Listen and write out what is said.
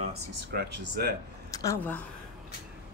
Nasty scratches there. Oh, wow.